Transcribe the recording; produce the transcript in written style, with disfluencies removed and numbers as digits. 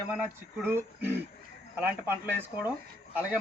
ఏమైనా చిక్కుడు అలాంటి పంటలు వేసుకోవడం, అలాగే.